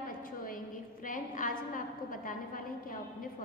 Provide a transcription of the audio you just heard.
अच्छे होंगे। फ्रेंड, आज हम आपको बताने वाले हैं कि आप अपने।